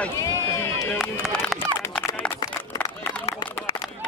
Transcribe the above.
Because he was brilliant again.